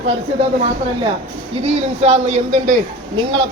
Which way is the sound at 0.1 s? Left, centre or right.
Right.